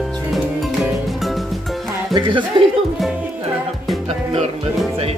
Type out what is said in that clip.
To you. Happy Abnormal sa'yo.